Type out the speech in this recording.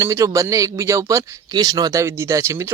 મિત્રો, બંને એકબીજા ઉપર કેસ નોંધાવી દીધા છે. મિત્રો.